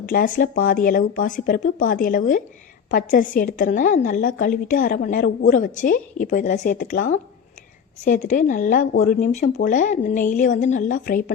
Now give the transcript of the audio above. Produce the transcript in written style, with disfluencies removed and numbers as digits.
கிளாஸில் பாதி அளவு பாசிப்பருப்பு, பாதி அளவு பச்சரிசி எடுத்திருந்தேன். நல்லா கழுவிட்டு அரை மணி நேரம் ஊற வச்சு இப்போ இதில் சேர்த்துக்கலாம். சேர்த்துட்டு நல்லா ஒரு நிமிஷம் போல் இந்த நெய்யிலே வந்து நல்லா ஃப்ரை பண்ணி.